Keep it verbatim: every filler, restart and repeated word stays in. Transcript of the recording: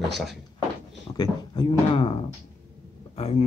Mensaje. Ok, hay una, hay